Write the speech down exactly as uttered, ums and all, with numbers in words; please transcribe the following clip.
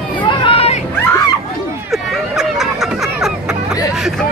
You all right?